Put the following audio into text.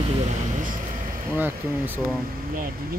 Beramiz. 12 ming so'm. Ularni.